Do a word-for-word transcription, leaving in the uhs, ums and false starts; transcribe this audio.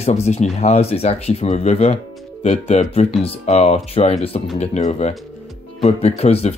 Opposition he has is actually from a river that the Britons are trying to stop him from getting over. But because of